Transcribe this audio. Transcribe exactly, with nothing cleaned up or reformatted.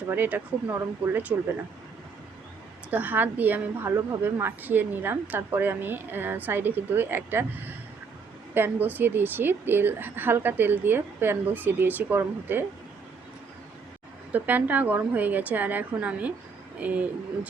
পারে, এটা খুব নরম করলে চলবে না। তো হাত দিয়ে আমি ভালোভাবে মাখিয়ে নিলাম। তারপরে আমি সাইডে কিন্তু একটা প্যান বসিয়ে দিয়েছি, তেল হালকা তেল দিয়ে প্যান বসিয়ে দিয়েছি গরম হতে। তো প্যানটা গরম হয়ে গেছে, আর এখন আমি।